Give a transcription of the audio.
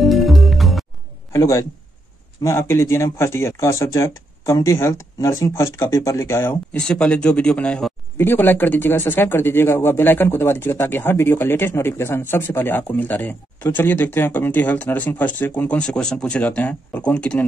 Hello guys, मैं आपके लिए GNM first year का subject community health nursing first का पेपर लेके आया हूँ। इससे पहले जो वीडियो बनाए हो, वीडियो को लाइक कर दीजिएगा, सब्सक्राइब कर दीजिएगा व बेल आइकन को दबा दीजिएगा ताकि हर वीडियो का लेटेस्ट नोटिफिकेशन सबसे पहले आपको मिलता रहे। तो चलिए देखते हैं community health nursing first से कौन कौन से क्वेश्चन पूछे जाते हैं और कौन कितने।